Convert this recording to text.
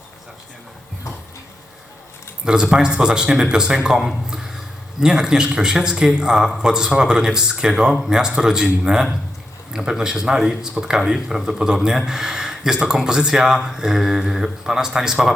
Drodzy Państwo, zaczniemy piosenką nie Agnieszki Osieckiej, a Władysława Broniewskiego, Miasto Rodzinne. Na pewno się znali, spotkali prawdopodobnie. Jest to kompozycja pana Stanisława